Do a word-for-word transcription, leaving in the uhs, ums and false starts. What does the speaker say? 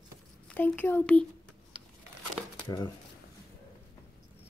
Thank you, Opie. Ja.